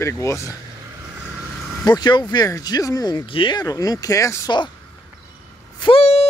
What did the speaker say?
Perigoso. Porque o verdismo mongueiro não quer só.